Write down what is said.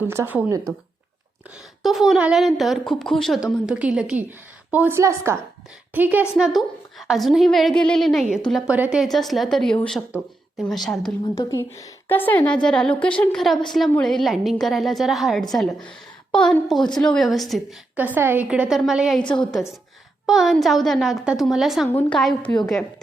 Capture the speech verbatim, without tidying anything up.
शार्दूलचा phone येतो. तो phone आल्यानंतर खूप खुश होतो, म्हणतो की लकी, पोहोचलास का? ठीक आहेस ना तू? अजूनही वेळ गेलेली नाही आहे, तुला परत यायचं असलं तर येऊ शकतो. तेव्हा शार्दूल म्हणतो की कसं आहे ना, जरा लोकेशन खराब असल्यामुळे लँडिंग करायला जरा हार्ड झालं, पण पोहोचलो व्यवस्थित. कसं आहे, इकडे तर मला यायचं होतंच, पण जाऊ द्या ना, आता तुम्हाला सांगून काय उपयोग आहे.